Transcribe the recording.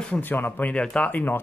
Funziona poi in realtà il nostro.